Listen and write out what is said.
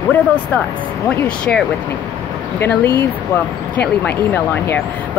What are those thoughts? I want you to share it with me. I'm gonna leave, well, I can't leave my email on here, but